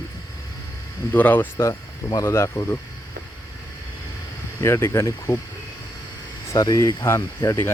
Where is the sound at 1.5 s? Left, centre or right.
Left.